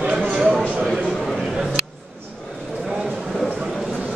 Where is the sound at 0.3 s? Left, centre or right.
Centre.